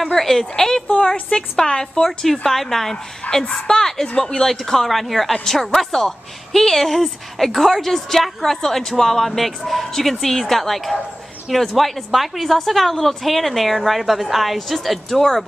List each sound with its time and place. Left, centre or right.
0.1 s a woman's voice: centre
3.3 s a woman's voice: left
3.6 s a woman's voice: centre
4.5 s a woman's voice: centre